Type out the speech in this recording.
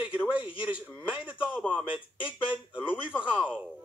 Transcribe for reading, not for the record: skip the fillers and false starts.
Take it away. Hier is Meindert Talma met Ik ben Louis van Gaal.